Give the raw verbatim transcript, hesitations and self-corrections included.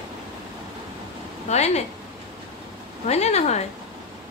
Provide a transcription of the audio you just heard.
হয়নে? হয়নে নহয়?